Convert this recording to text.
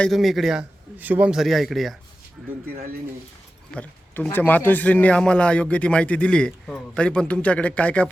तुम्ही इकडे या, शुभम सर या इकडे या. दोन तीन आले नाही. बरं, तुमच्या मातोश्रींनी आम्हाला योग्य ती माहिती दिली आहे, तरी पण तुमच्याकडे काय काय?